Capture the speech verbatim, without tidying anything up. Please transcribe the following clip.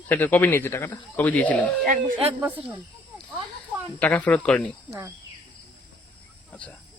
সেটা কবে নিয়েছে টাকাটা? কবে দিয়েছিলেন? এক বছর, এক বছর হল। টাকা ফেরত করেনি? না। আচ্ছা।